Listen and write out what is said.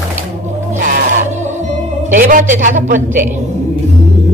자, 네 번째, 다섯 번째.